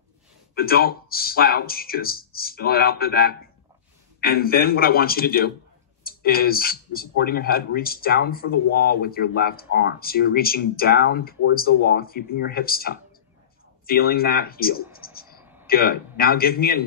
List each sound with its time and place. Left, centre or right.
0.6 s speech: left